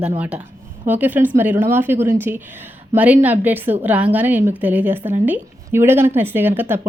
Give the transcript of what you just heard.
అనమాట. Okay friends, మరి రుణమాఫీ గురించి మరిన్ని అప్డేట్స్ రాగానే నేను మీకు తెలియజేస్తానండి. ఈ వీడియో కనుక నచ్చితే కనుక తప్పకుండా.